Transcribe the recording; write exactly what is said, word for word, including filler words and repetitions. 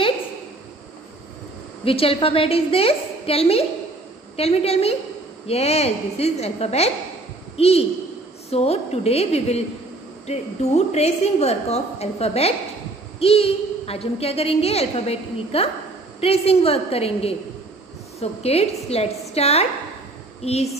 Which alphabet is this? Tell me. Tell me, tell me. Yes, this is alphabet E. So today we will do tracing work of alphabet E. आज हम क्या करेंगे? Alphabet E का tracing work करेंगे. So kids, let's start. E.